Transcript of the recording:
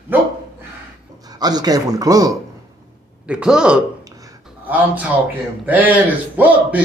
Nope. I just came from the club. The club? I'm talking bad as fuck, bitch.